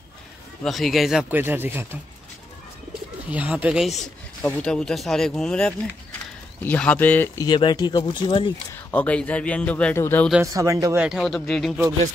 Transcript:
बाकी गाइस आपको इधर दिखाता हूँ, यहाँ पे गाइस कबूतर वबूतर सारे घूम रहे हैं अपने। यहाँ पे ये बैठी कबूतरी वाली, और गाइस इधर भी अंडों बैठे, उधर उधर सब अंडों बैठे हैं, वो तो ब्रीडिंग प्रोग्रेस।